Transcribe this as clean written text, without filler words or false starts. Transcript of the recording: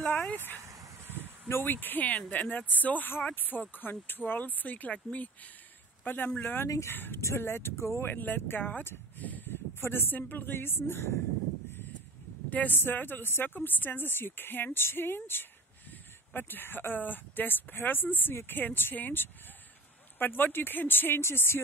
Life? No, we can't. And that's so hard for a control freak like me. But I'm learning to let go and let God for the simple reason there's certain circumstances you can't change, but there's persons you can't change. But what you can change is